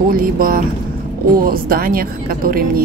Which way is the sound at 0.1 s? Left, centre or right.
Right.